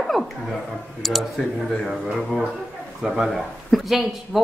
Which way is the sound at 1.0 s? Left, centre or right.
Centre.